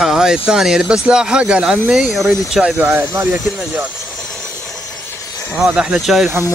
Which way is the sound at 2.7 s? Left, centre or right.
Right.